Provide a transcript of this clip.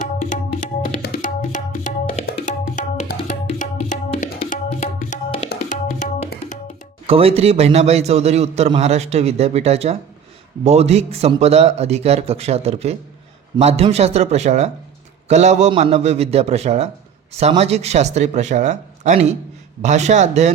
कवयित्री बहिणाबाई चौधरी उत्तर महाराष्ट्र विद्यापीठाच्या बौद्धिक संपदा अधिकार कक्षातर्फे माध्यमशास्त्र प्रशाळा, कला व मानव्य विद्या प्रशाळा, सामाजिक शास्त्रे प्रशाळा आणि भाषा अध्ययन.